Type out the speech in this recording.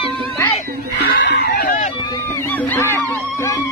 ไป